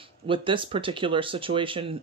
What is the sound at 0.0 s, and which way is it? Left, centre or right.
Speech, centre.